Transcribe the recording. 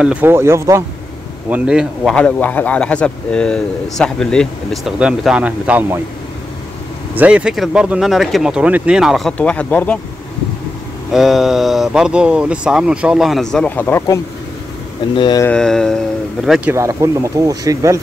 اللي فوق يفضى، وان إيه وعلى حسب سحب الايه الاستخدام بتاعنا بتاع المية. زي فكرة برضو ان أنا اركب موتورين اتنين على خط واحد برضو، برضو لسه عامله ان شاء الله هنزله حضراتكم، ان بنركب على كل موتور check valve.